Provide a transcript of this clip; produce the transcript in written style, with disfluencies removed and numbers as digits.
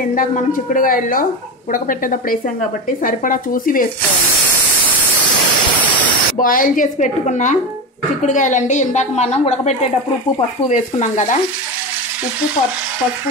ఇందాక మనం చిక్కుడుకాయల్లో ఉడకపెట్టేటప్పుడు వేసాం కాబట్టి సరిపడా చూసి వేసుకోవాలి. బాయిల్ చేసి పెట్టుకున్న చిక్కుడుకాయలండి. ఇందాక మనం ఉడకబెట్టేటప్పుడు ఉప్పు పసుపు వేసుకున్నాం కదా, ఉప్పు పసుపు.